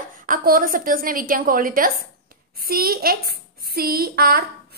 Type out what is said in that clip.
ആ കോ റിസപ്റ്റേഴ്സിനെ we can call it as CXCR.